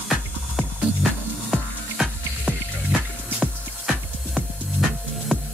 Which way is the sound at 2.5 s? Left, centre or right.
Right.